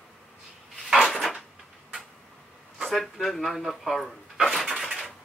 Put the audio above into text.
Set the nine apartment.